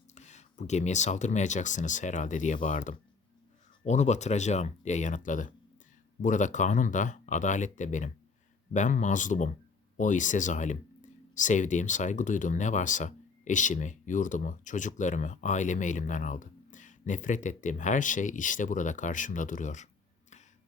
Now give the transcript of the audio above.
Bu gemiye saldırmayacaksınız herhalde diye bağırdım. Onu batıracağım diye yanıtladı. Burada kanun da adalet de benim. Ben mazlumum, o ise zalim. Sevdiğim, saygı duyduğum ne varsa eşimi, yurdumu, çocuklarımı, ailemi elimden aldı. Nefret ettiğim her şey işte burada karşımda duruyor.